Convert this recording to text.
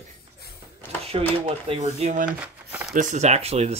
To show you what they were doing, this is actually the